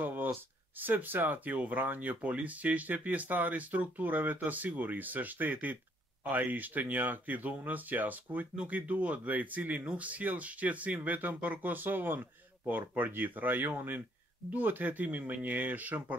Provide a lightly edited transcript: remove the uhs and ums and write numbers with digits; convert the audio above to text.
Kosovës, sepse atje u vra një polic që ishte pjesëtar i strukturave të sigurisë së shtetit. Ai ishte një akt i dhunës që askujt nuk i duhet dhe i cili nuk sjell shqetësim vetëm për Kosovën, por për gjithë rajonin. Duhet hetim i menjëhershëm për.